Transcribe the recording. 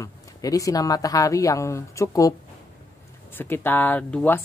Jadi sinar matahari yang cukup sekitar 2